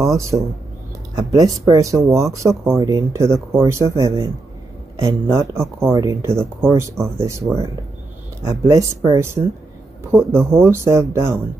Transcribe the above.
Also, a blessed person walks according to the course of heaven and not according to the course of this world. A blessed person put the whole self down.